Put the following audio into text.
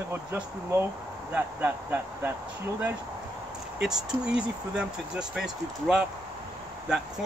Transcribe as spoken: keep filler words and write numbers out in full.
Go just below that, that, that, that shield edge. It's too easy for them to just basically drop that corner.